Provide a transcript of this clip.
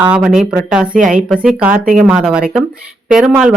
ஆவணி, புரட்டாசி, ஐப்பசி, கார்த்திகை மாதம் வரைக்கும் பெருமாள்.